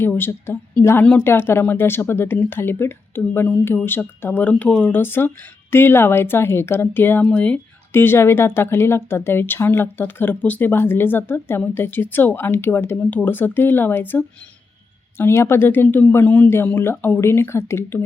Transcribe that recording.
घेऊ शकता. लहान मोठ्या आकारामध्ये अशा पद्धतीने थालीपीठ तुम्ही बनवून घेऊ शकता. वरून थोडंसं तीळ लावायचं आहे, कारण तिळामुळे तीळ ज्यावेळी दाताखाली लागतात त्यावेळी छान लागतात, खरपूस ते भाजले जातात, त्यामुळे त्याची चव आणखी वाढते. म्हणून थोडंसं तीळ लावायचं आणि या पद्धतीने तुम्ही बनवून द्या, मुलं आवडीने खातील. तुम्ही.